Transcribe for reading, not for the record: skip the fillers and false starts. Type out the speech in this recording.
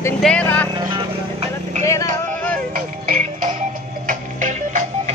Tindera. Tindera.